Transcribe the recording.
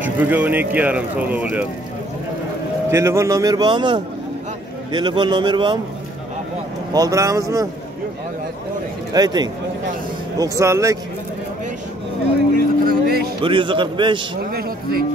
Jupiga 12,5 savdo bo'lyapti. Telefon nomer bormi? Telefon nomer bormi? Qoldiramizmi? Ayting. 90lik 145 145 05 32.